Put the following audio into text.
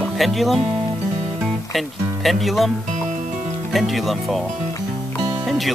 Pendulum? Pendulum? Pendulum fall. Pendulum.